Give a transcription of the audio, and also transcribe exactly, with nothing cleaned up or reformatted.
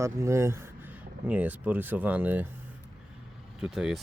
Ładny, nie jest porysowany. Tutaj jest.